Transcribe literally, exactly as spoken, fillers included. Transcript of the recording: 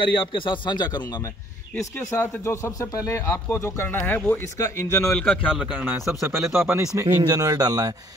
आपके साथ साझा करूंगा मैं। इसके साथ जो सबसे पहले आपको जो करना है वो इसका इंजन ऑयल का ख्याल करना है। सबसे पहले तो अपन इसमें इंजन ऑयल डालना है।